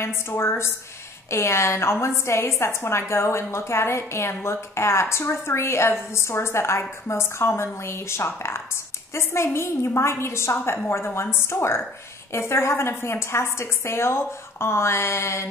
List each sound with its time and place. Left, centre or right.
0.0 s a woman's voice: left